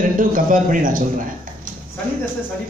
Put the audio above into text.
ரெண்டும் கம்பேர் பண்ணி நான் சொல்கிறேன். சனி தசை சனி.